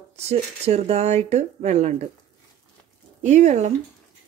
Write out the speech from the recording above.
ചെറുതായിട്ട് വെള്ളമുണ്ട്. ഈ വെള്ളം